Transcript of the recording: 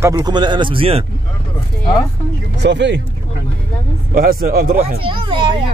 قبلكم أنا انس مزيان. صافي وحسن عبد الرحيم.